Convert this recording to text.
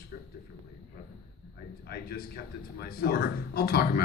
Script differently, but I just kept it to myself. Or I'll talk him.